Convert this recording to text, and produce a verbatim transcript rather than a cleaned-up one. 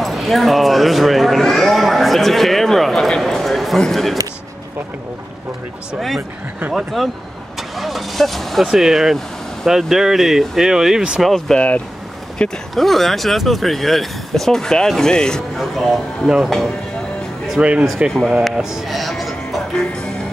Oh, there's Raven. It's a camera. Fucking old people right beside me. Want some? Let's see, Aaron. That's dirty. Ew, it even smells bad. Get the... Ooh, actually, that smells pretty good. It smells bad to me. No call. No call. It's Raven's kicking my ass. Yeah, motherfucker.